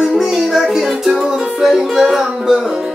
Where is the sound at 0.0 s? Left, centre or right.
Centre.